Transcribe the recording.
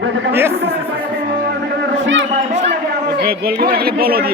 Yes. Goalkeeper খালি বল।